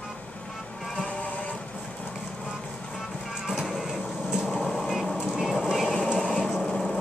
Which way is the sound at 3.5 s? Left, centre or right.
Centre.